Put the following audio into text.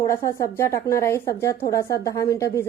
थोडासा सब्जा टाकणार आहे. सब्जा थोडासा 10 मिनिटं भिजत.